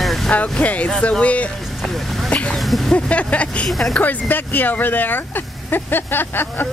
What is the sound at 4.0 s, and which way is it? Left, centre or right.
Speech, left.